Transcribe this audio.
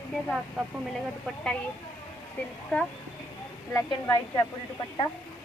इसके साथ आपको मिलेगा दुपट्टा ये सिल्क का, black and white Jaipuri dupatta.